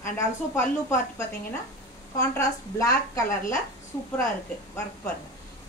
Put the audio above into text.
And also பல்லு part பார்த்தீங்கன்னா contrast black கலரில் சூப்பராக இருக்குது. ஒர்க் பாருங்கள்.